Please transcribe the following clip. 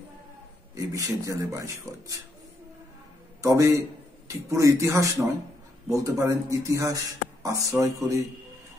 এই বিষের জালে 22 গজ। তবে ঠিক পুরো ইতিহাস নয়, বলতে পারেন ইতিহাস আশ্রয় করে।